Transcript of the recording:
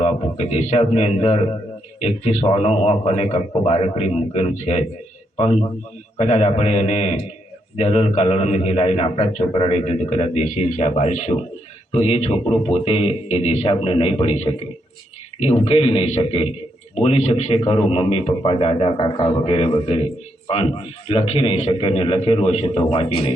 આપું કે દેશાબની અંદર 1થી 100નો અંક અને કક્કો બારકડી મૂકેલું છે, પણ કદાચ આપણે એને દલોલ કલોલમાંથી લાવીને આપણા જ છોકરાને જો કદાચ દેશી હિસાબ આપીશું તો એ છોકરો પોતે એ દેશાબને નહીં ભણી શકે, એ ઉકેલી નહીં શકે. બોલી શકશે ખરું મમ્મી પપ્પા દાદા કાકા વગેરે વગેરે, પણ લખી નહીં શકે અને લખેલું હશે તો વાંચી નહીં.